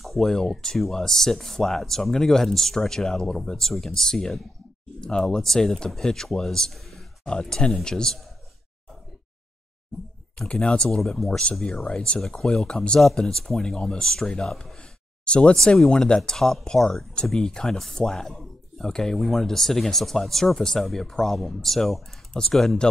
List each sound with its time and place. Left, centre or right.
0.0 s a sound: centre
0.3 s speech: centre
10.5 s speech: left
10.9 s speech: centre; by 15.5 s left
15.5 s speech: centre